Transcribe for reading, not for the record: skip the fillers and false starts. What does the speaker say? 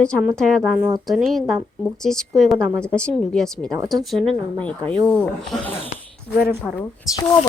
잘못하여 나누었더니 몫이 19이고 나머지가 16이었습니다. 어떤 수는 얼마일까요? 이거를 바로 치워버려.